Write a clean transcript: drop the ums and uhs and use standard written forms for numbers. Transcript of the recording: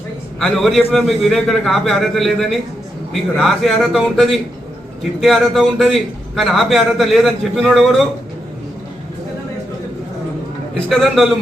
ఆయన ఎవరు చెప్పినారు మీకు విలేకరులకు ఆపే అర్హత లేదని? మీకు రాసే అర్హత ఉంటుంది, తిట్టే అర్హత ఉంటుంది, కానీ ఆపే అర్హత లేదని చెప్పినోడు ఎవరు? ఇసుక దండోళ్ళు.